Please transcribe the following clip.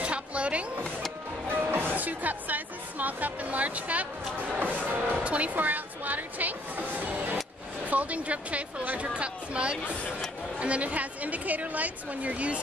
Top loading, two cup sizes, small cup and large cup, 24-ounce water tank, folding drip tray for larger cups, mugs, and then it has indicator lights when you're using.